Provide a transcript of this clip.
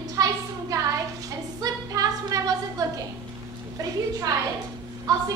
Entice some guy and slip past when I wasn't looking. But if you try it, I'll sing.